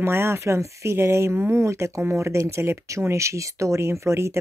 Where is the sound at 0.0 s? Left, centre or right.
Right.